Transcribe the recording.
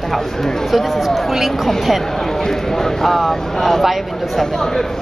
The house. So this is pulling content via Windows 7.